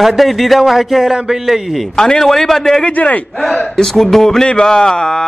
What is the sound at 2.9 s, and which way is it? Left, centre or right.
Speech, left.